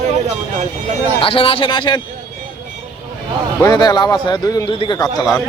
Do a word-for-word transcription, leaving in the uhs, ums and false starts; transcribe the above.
আসেন আসেন আসেন, বসে থেকে লাভ আছে, দুইজন দুই দিকে কাজ চালান।